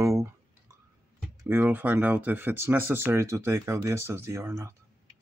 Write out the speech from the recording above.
We will find out if it's necessary to take out the SSD or not.